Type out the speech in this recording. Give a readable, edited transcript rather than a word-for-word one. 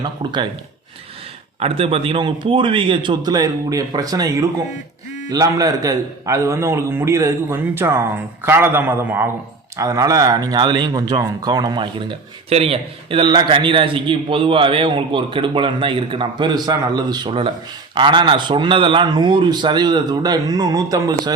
கொடுக்காதீங்க. அடுத்து பார்த்தீங்கன்னா உங்கள் பூர்வீக சொத்தில் இருக்கக்கூடிய பிரச்சனை இருக்கும், இல்லாமலாம் இருக்காது. அது வந்து உங்களுக்கு முடிகிறதுக்கு கொஞ்சம் காலதாமதம் ஆகும். அதனால் நீங்கள் அதுலேயும் கொஞ்சம் கவனமாக இருங்க. சரிங்க. இதெல்லாம் கன்னிராசிக்கு பொதுவாகவே உங்களுக்கு ஒரு கெடுபலன் தான் இருக்குது. நான் பெருசாக நல்லது சொல்லலை. ஆனால் நான் சொன்னதெல்லாம் 100% விட இன்னும் 150%